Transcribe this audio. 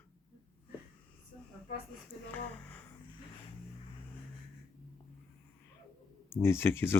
Все, опасность миновала. Дивіться, які.